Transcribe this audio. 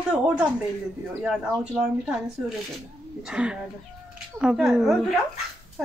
Oradan belli diyor. Yani avcıların bir tanesi öyle dedi geçenlerde. Abo. Yani öldüren.